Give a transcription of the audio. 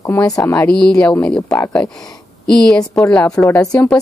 Como es amarilla o medio opaca, y es por la floración, pues.